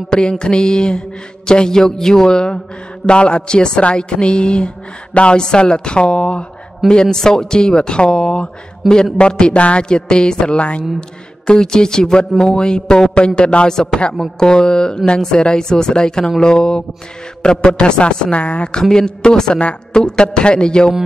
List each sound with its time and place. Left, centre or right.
0.1 s a woman's voice: left
13.7 s speech: centre
18.8 s speech: centre